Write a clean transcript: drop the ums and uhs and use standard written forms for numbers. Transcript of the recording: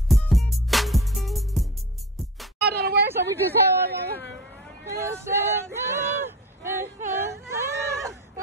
I know the words, so we just have.